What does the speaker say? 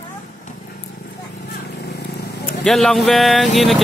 Gate lang veng in.